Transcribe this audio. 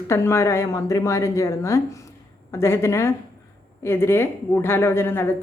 ദുഷ്ടന്മാരായ മന്ത്രിമാരും ചേർന്ന് അദ്ദേഹത്തിന് എതിരെ ഗൂഢാലോചന നടത്തി.